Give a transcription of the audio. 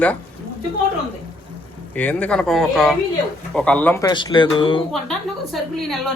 ఉద్దిపోటు ఉంది. ఏంది కనుక ఒక ఏమీ లేవు. ఒక అల్లం పేస్ట్ లేదు. నువ్వు కొంటాను సరుకులు ఈ నెలలో.